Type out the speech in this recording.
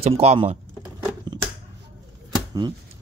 .com rồi.